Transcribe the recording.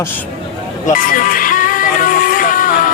Plus. 12 মাস।